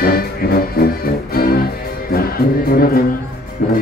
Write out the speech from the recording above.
(no speech)